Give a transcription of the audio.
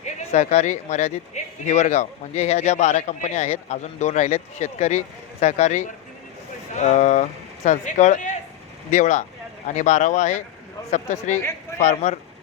सहकारी मर्यादित हिवरगाव. म्हणजे ह्या ज्या 12 कंपन्या आहेत, अजून दोन राहिलेत, शेतकरी सहकारी संस्कळ देवळा आणि 12वा आहे सप्तश्री फार्मर.